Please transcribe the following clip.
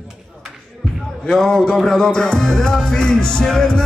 Jo, dobra, dobra. Rafi, 17.